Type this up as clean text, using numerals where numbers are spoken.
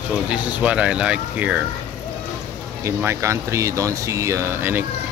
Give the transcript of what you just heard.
So this is what I like here. In my country, you don't see any.